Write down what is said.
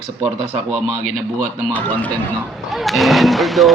Suporta sa ako mga ginabuhat ng mga content, no. And Although